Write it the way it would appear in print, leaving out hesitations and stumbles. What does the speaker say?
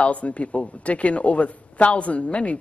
Thousand people, taking over thousands, many.